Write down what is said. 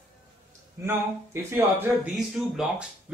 Now, if you observe these two blocks,